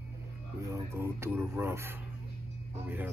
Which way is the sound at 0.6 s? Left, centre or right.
Centre.